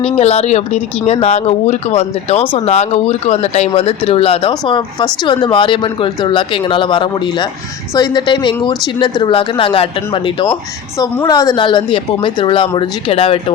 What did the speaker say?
நீங்கள் எல்லோரும் எப்படி இருக்கீங்க? நாங்கள் ஊருக்கு வந்துட்டோம். ஸோ நாங்கள் ஊருக்கு வந்த டைம் வந்து திருவிழா தான். ஸோ ஃபஸ்ட்டு வந்து மாரியம்மன் கோயில் திருவிழாக்கு எங்களால் வர முடியல. ஸோ இந்த டைம் எங்கள் ஊர் சின்ன திருவிழாக்கு நாங்கள் அட்டன் பண்ணிட்டோம். ஸோ மூணாவது நாள் வந்து எப்போவுமே திருவிழா முடிஞ்சு கெடா வெட்டுவோம்.